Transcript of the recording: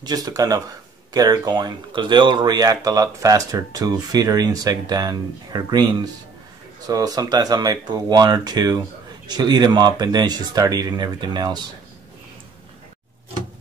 Just to kind of get her going, because they'll react a lot faster to feed her insect than her greens. So sometimes I might put one or two. She'll eat them up and then she start eating everything else.